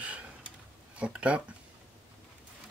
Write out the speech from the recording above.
Hooked up.